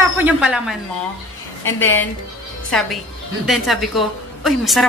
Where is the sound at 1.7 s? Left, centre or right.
Centre.